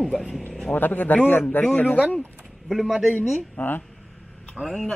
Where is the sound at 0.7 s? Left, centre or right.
Left.